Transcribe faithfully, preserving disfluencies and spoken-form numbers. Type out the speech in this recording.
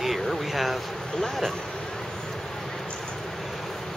Here we have Aladdin.